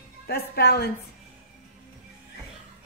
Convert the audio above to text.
Best balance.